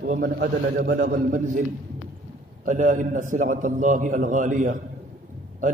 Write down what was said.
ومن أدلج بلغ المنزل. ألا إن سلعة الله الغالية.